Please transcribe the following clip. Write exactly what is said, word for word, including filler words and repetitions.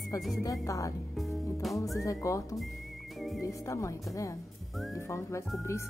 Fazer esse detalhe. Então, vocês recortam desse tamanho, tá vendo? De forma que vai cobrir esse